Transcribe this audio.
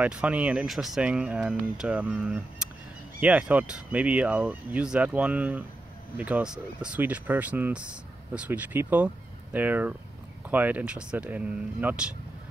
Funny and interesting, and yeah, I thought maybe I'll use that one because the Swedish persons, the Swedish people, they're quite interested in not